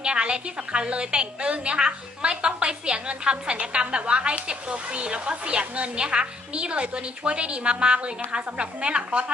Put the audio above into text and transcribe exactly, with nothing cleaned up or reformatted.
นะคะและที่สำคัญเลยแต่งตึงนะคะ ไม่ต้องไปเสียเงินทำศัลยกรรมแบบว่าให้เจ็บตัวฟรีแล้วก็เสียเงินนะคะ นี่เลยตัวนี้ช่วยได้ดีมากๆเลยนะคะสำหรับคุณแม่หลังคลอด.